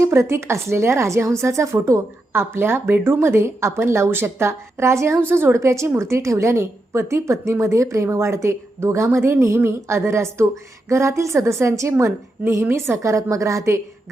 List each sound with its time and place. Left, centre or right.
0.0 s a woman's voice: right